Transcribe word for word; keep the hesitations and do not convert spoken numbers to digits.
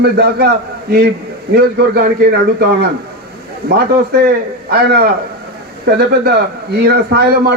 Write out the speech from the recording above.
దాకా ఈ నియోజకవర్గానికి నేను అడుగుతా ఉన్నాను. మాట వస్తే ఆయన పెద్ద పెద్ద ఈయన స్థాయిలో మాట.